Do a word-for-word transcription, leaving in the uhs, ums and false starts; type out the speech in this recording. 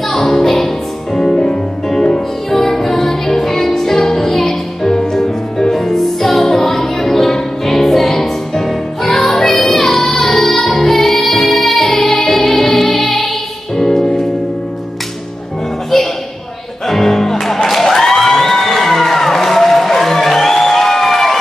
I'll bet you're gonna catch up yet. So on your mark, get set, hurry up, eight. Give me a break.